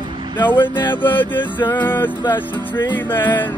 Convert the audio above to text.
No, it never deserves special treatment.